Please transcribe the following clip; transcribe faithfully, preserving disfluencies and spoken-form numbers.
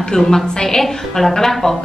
Thường mặc size S, hoặc là các bác có.